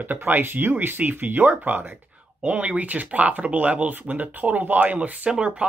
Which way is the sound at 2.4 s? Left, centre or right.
Right.